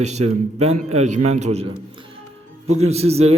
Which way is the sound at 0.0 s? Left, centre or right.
Right.